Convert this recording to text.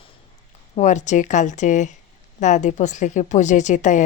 वरचे खालचे लादी पुसले की पूजेची तयारी.